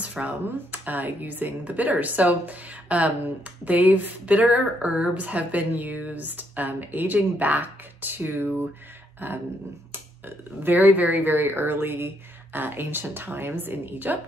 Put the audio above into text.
From using the bitters. So bitter herbs have been used aging back to very, very, very early ancient times in Egypt.